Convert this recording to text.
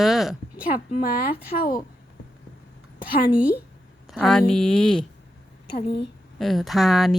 อ ขับม้าเข้า ธานี ธานี ธานี เออธานี